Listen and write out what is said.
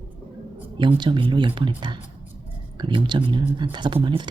0.1로 10번 했다. 그럼 0.2는 한 5번만 해도.